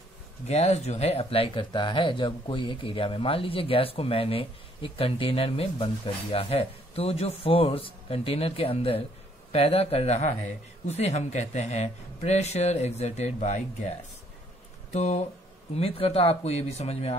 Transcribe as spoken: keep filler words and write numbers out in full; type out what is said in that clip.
Gas जो है apply करता है जब कोई एक एरिया में, मान लीजिए गैस को मैंने एक कंटेनर में बंद कर दिया है, तो जो फोर्स कंटेनर के अंदर पैदा कर रहा है उसे हम कहते हैं pressure exerted by gas. तो उम्मीद करता हूं आपको ये भी समझ में आ।